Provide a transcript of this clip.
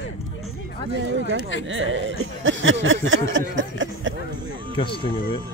Yeah, here we go. Gusting a bit.